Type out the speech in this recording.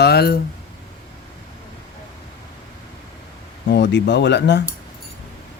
Oh, di ba? Wala na.